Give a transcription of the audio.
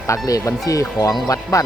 ปักเลขบัญชีของวัดบ้าน